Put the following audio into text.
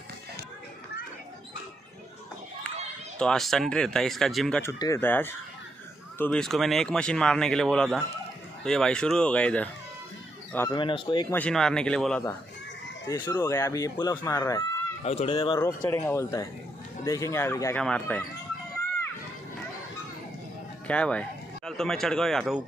तो आज संडे रहता है, इसका जिम का छुट्टी रहता है आज। तो भी इसको मैंने एक मशीन मारने के लिए बोला था, तो ये भाई शुरू हो गया इधर। वहाँ पे मैंने उसको एक मशीन मारने के लिए बोला था, तो ये शुरू हो गया। अभी ये पुलअप्स मार रहा है, अभी थोड़ी देर बाद रोप चढ़ेगा बोलता है, तो देखेंगे अभी क्या क्या मारता है। क्या है भाई? चल तो मैं चढ़ गया यहाँ पे।